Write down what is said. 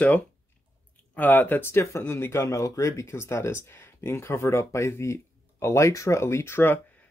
So that's different than the gunmetal gray because that is being covered up by the elytra.